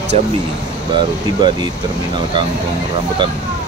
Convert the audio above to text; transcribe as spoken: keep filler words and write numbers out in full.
Jambi baru tiba di Terminal Kampung Rambutan.